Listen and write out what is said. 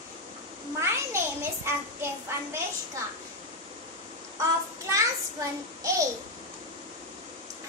My name is Akif Anveshika of class 1A.